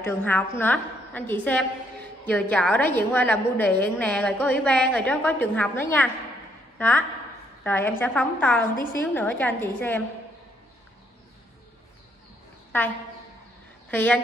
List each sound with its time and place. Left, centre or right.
0.0 s a woman's voice: centre
13.8 s speech: centre